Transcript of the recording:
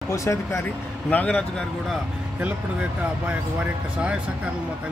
కోశాధికారి నాగరాజు గారు కూడా ఎల్లప్పుడూ వారి యొక్క సహాయ సహకారాలు మాకు.